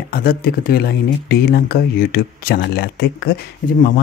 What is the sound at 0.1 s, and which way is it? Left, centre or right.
Speech, left.